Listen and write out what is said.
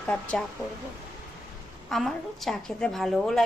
Cup চা করব। আমারও চা খেতে ভালোও লাগে।